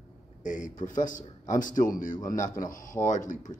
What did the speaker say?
a professor. I'm still new. I'm not going to hardly pretend.